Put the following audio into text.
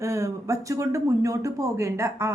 വച്ചുകൊണ്ട് മുന്നോട്ട് പോകേണ്ട.